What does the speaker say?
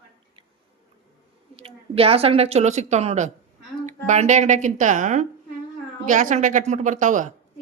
Gas ಅಂಗಡ್ಯಾಗ ಚಲೋ ಸಿಗ್ತಾವ ನೋಡು, ಬಾಂಡೆ ಅಂಗಡ್ಯಾಕಿಂತ ಗ್ಯಾಸ್ ಅಂಗಡ್ಯಾಗ ಕಟ್ಮಟ್ ಬರ್ತಾವ.